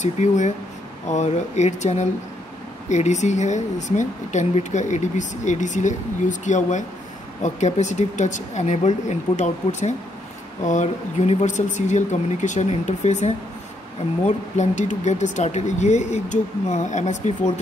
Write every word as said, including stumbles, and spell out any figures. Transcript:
C P U है और eight channel A D C है। इसमें टेन बिट का A D B A D C use किया हुआ है और capacitive touch enabled input outputs हैं और universal serial communication interface हैं। More plenty to get started. ये एक जो M S P four.